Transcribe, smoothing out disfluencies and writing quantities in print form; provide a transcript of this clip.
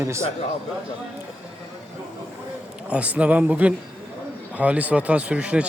Aslında ben bugün Halis Vatan sürüşüne